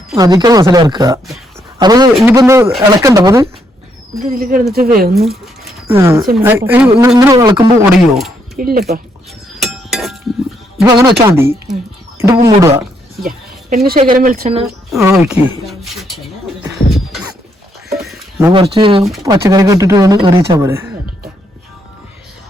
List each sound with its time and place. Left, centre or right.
0.1 s speech: centre
4.2 s speech: right
5.2 s speech: centre
8.5 s speech: right
9.6 s clink: centre
10.8 s speech: centre
12.2 s speech: centre
13.2 s a sound: right
14.1 s speech: right
14.8 s speech: centre
16.6 s music: centre
17.8 s a sound: centre
19.2 s speech: centre